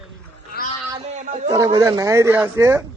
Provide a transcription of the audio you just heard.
અત્યારે બધા નાહી રહ્યા છે.